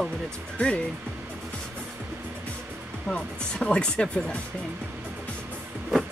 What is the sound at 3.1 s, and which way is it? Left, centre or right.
Speech, centre.